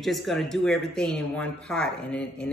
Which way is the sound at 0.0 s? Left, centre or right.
Centre.